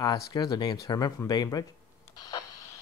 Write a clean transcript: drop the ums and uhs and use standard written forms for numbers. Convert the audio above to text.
Oscar, the name's Herman from Bainbridge.